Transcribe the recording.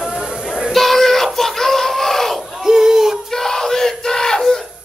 Taringa whakarongo! Hū, kia rite!